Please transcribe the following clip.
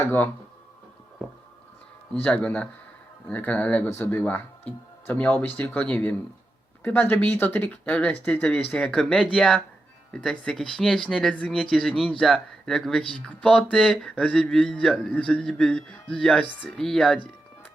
Ninjago na kanale Lego co była. I to miało być tylko, nie wiem. Chyba zrobili to tylko, to wiesz, taka komedia. To jest takie śmieszne, rozumiecie, że ninja robił jakieś głupoty, a że niby ninja.